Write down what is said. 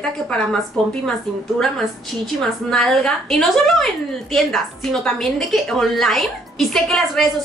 Que para más pompi, más cintura, más chichi, más nalga. Y no solo en tiendas, sino también de que online. Y sé que las redes sociales